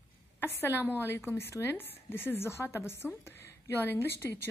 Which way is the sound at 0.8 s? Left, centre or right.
Left.